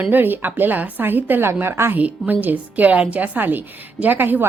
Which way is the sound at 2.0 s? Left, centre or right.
Right.